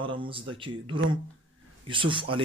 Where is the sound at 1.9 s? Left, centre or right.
Centre.